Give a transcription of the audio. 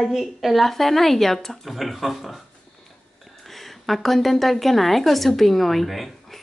Allí en la cena y ya está. Bueno. Más contento el que nada, ¿eh? Con su pin hoy. Hombre.